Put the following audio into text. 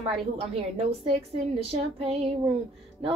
Somebody who I'm hearing no sex in the champagne room. No.